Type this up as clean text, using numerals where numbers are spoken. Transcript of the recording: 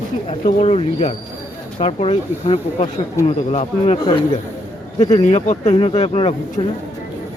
এত বড় লিডার, তারপরে এখানে প্রকাশ্যে খুন হতে গেল, আপনিও একটা লিডার, সেক্ষেত্রে নিরাপত্তাহীনতায় আপনারা ভুগছেন না?